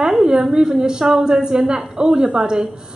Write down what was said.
You're moving your shoulders, your neck, all your body.